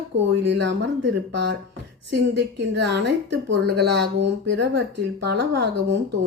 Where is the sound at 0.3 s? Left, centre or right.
Right.